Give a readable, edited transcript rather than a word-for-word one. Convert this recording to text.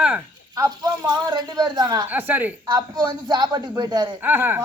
அப்பா அம்மாவும் ரெண்டு பேர் தாங்க. சரி. அப்பா வந்து சாப்பாட்டுக்கு போயிட்டாரு.